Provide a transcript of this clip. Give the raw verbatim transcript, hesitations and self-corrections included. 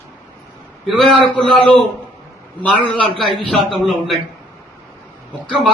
ఇరవై ఆరు కులాలు మాలల దాంట్లో ఐదు శాతంలో ఉన్నాయి. ఒక్క.